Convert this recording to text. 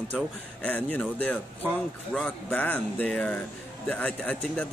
And you know, they're a punk rock band. I think that.